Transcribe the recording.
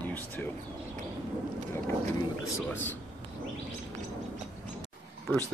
Used to. I'll put them in with the sauce. First